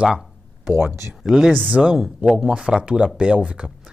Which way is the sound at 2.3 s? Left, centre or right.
Centre.